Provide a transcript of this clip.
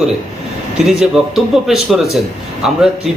করে তিনি যে বক্তব্য পেশ করেছেন, আমরা।